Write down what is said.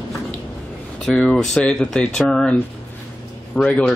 To say that they turn regular